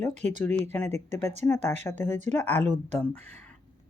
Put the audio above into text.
খিচুড়ি এখানে দেখতে পাচ্ছেন, আর তার সাথে হয়েছিল আলুর দম।